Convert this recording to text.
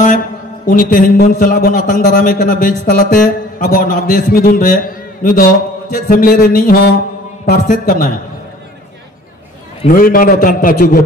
ᱩᱱᱤ ᱛᱮᱦᱮᱧ ᱢᱟᱹᱱ ᱥᱟᱞᱟᱜ ᱵᱚᱱ ᱟᱛᱟᱝ ᱫᱟᱨᱟᱢᱮ ᱠᱟᱱᱟ ᱵᱮᱧᱪ ᱛᱟᱞᱟᱛᱮ ᱟᱵᱚᱣᱟᱜ ᱱᱚᱣᱟ ᱫᱮᱥ ᱢᱤᱫᱩᱱ ᱨᱮ᱾ ᱱᱩᱭ ᱫᱚ ᱪᱮᱫ ᱥᱮᱢᱞᱮᱫ ᱨᱤᱱᱤᱡ ᱦᱚᱸ ᱯᱟᱨᱥᱮᱛ ᱠᱟᱱᱟᱭ᱾ ᱱᱩᱭ ᱢᱟᱱᱚᱛᱟᱱ ᱯᱟᱪᱩ।